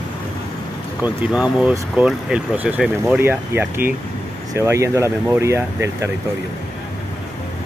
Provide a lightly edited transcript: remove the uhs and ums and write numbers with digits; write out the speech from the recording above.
Continuamos con el proceso de memoria y aquí se va yendo la memoria del territorio.